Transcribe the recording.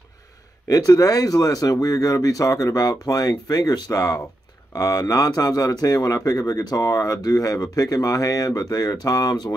In today's lesson, we're going to be talking about playing fingerstyle. 9 times out of 10, when I pick up a guitar, I do have a pick in my hand, but there are times